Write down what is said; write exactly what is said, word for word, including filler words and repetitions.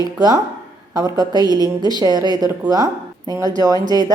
അവർക്കൊക്കെ ഈ link share ചെയ്ത് കൊടുക്കുക. നിങ്ങൾ ജോയിൻ ചെയ്ത.